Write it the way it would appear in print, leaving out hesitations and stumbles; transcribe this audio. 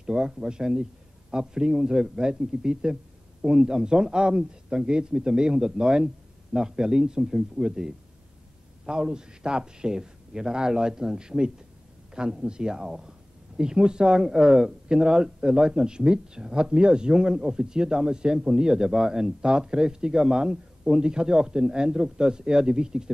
Storch wahrscheinlich abfliegen, unsere weiten Gebiete. Und am Sonnabend, dann geht's mit der Me 109 nach Berlin zum 5 Uhr D. Paulus Stabschef, Generalleutnant Schmidt, kannten Sie ja auch. Ich muss sagen, Generalleutnant Schmidt hat mir als jungen Offizier damals sehr imponiert. Er war ein tatkräftiger Mann und ich hatte auch den Eindruck, dass er die wichtigste